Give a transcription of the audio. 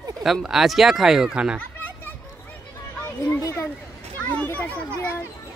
तब आज क्या खाए हो खाना? भिंडी का सब्जी और।